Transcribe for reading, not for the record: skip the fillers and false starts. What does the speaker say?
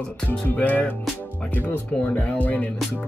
Wasn't too bad. Like if it was pouring down rain and it's super